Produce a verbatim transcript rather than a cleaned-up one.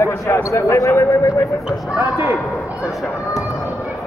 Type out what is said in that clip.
Second shot. Wait, wait, wait, wait, wait, wait, wait. First shot. First shot.